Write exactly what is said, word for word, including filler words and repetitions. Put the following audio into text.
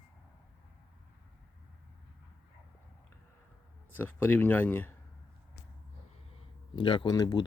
Це в порівнянні, як вони будуть.